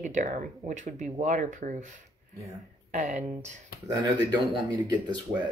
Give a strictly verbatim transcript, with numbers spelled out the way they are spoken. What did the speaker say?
Tegaderm, which would be waterproof. Yeah. And I know they don't want me to get this wet.